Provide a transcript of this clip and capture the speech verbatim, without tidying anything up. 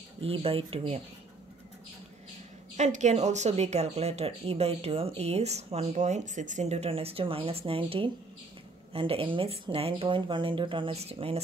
E by two m. And can also be calculated. E by two m is one point six into ten raised to minus nineteen and M is nine point one into ten raised to minus.